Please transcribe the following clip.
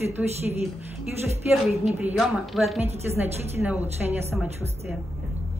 Цветущий вид. И уже в первые дни приема вы отметите значительное улучшение самочувствия.